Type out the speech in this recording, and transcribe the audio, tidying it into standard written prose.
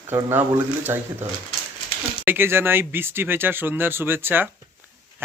কারণ না বলে দিলে চাই খেতে হবে। সবাইকে জানাই বৃষ্টি ভেজা সন্ধ্যার শুভেচ্ছা।